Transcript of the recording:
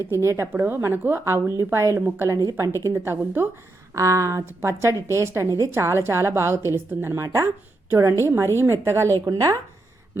తినేటప్పుడు మనకు ఆ ఉల్లిపాయల ముక్కలు అనేది పంటి కింద తగులుతూ ఆ పచ్చడి టేస్ట్ అనేది చాలా చాలా బాగా తెలుస్తుంది అనమాట. చూడండి, మరీ మెత్తగా లేకుండా.